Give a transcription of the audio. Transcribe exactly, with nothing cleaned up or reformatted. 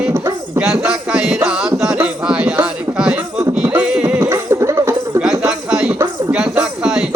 গাঁজা খায় রাজা রে ভাই, আর খায় ফকিরে। গাঁজা খাই, গাঁজা খায়।